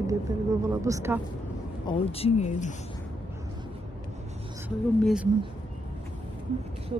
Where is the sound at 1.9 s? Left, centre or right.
Centre.